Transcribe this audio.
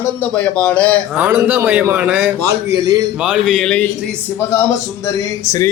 ஆனந்தமயமான ஆனந்தமயமான வாழ்வியலில் வாழ்வியலை ஸ்ரீ சிவகாம சுந்தரி ஸ்ரீ.